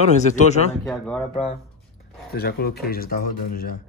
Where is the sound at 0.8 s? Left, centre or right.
Centre.